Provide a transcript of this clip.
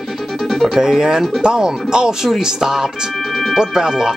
Okay, and boom! Oh shoot, he stopped! What bad luck.